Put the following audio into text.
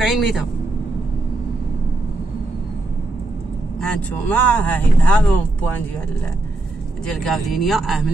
متر. ها نتوما ها هي ها rond-point ديال كاردينيا. من.